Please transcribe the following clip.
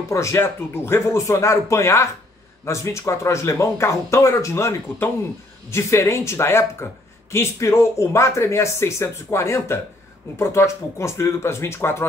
Projeto do revolucionário Panhard, nas 24 horas de Le Mans, um carro tão aerodinâmico, tão diferente da época, que inspirou o Matra MS 640, um protótipo construído para as 24 horas.